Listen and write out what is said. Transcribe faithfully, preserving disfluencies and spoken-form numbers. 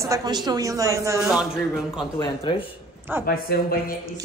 Você tá construindo ainda, Vai ser o né? laundry room quando tu entras. Ah. Vai ser um banheiro.